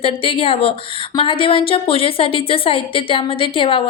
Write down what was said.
तर ते घ्यावं. महादेवांच्या पूजेसाठीचं साहित्य त्यामध्ये ठेवावं.